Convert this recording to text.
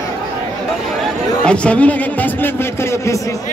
अब सभी लोग एक 10 मिनट वेट करिए प्लीज।